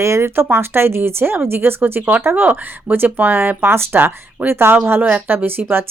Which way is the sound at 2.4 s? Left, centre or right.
Right.